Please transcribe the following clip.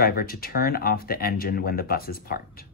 Driver to turn off the engine when the bus is parked.